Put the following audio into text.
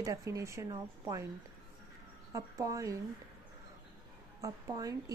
Definition of point. A point.